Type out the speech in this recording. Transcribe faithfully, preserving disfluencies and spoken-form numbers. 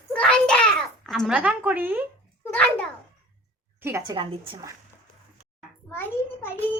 গান দাও। আমরা গান করি। গান দাও। ঠিক আছে, গান দিচ্ছে মা। মারি পারি।